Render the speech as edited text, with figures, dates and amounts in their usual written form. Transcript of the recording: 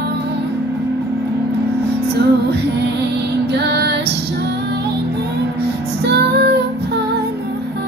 So hang a shining star upon the